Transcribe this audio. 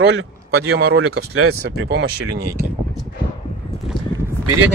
Роль подъема роликов осуществляется при помощи линейки. В переднем